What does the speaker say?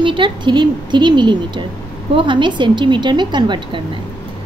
Metre 3 millimetre को हमें centimetre में कन्वर्ट करना है।